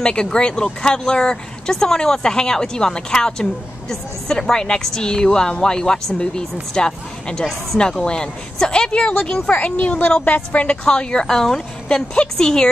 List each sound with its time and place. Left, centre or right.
0.0 s a woman's voice: centre
10.9 s a woman's voice: centre
11.2 s a woman's voice: centre